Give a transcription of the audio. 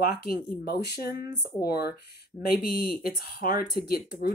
Blocking emotions, or maybe it's hard to get through.